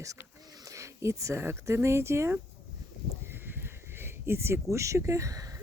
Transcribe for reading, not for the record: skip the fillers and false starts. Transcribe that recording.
І це актинидія. І ці кущики.